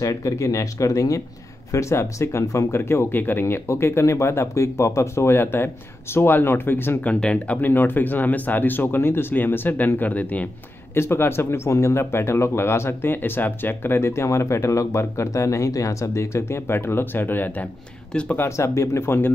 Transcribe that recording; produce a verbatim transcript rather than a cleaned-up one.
Set करके next कर देंगे। फिर से आप इसे कंफर्म करके ओके करेंगे। ओके करने के बाद आपको एक पॉपअप शो हो जाता है, show all notification content. अपनी नोटिफिकेशन हमें सारी शो करनी है तो इसलिए हम इसे डन कर देते हैं। इस प्रकार से अपने फ़ोन के अंदर आप पैटर्न लॉक लगा सकते हैं। इसे आप चेक करा देते हैं हमारा pattern lock work करता है नहीं, तो यहाँ से आप देख सकते हैं pattern lock set हो जाता है। तो इस प्रकार से आप भी अपने फ़ोन के अंदर।